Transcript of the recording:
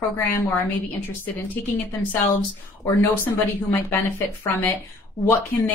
Program, or are maybe interested in taking it themselves, or know somebody who might benefit from it, what can